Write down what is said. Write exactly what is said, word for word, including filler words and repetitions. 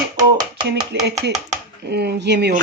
O kemikli eti yemiyor.